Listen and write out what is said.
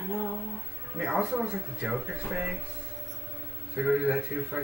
No. I mean, it also looks like the Joker's face. So go do that too.